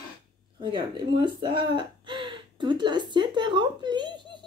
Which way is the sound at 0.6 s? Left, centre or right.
Centre.